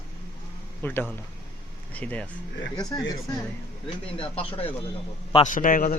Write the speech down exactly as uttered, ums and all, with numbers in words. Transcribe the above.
উল্টা হলো, সিধে আছে। ঠিক আছে, দেখছেন? এটা কিন্তু ইন্ডিয়া পাঁচশো টাকা গজের কাপড়। পাঁচশো টাকা গজের।